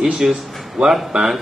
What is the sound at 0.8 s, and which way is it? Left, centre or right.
Speech, right.